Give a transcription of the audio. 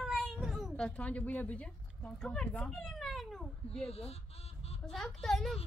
تا اینجا بیا بجه. تا بیا بیا.